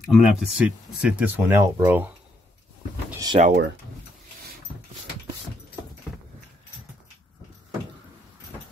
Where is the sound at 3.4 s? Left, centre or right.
Right.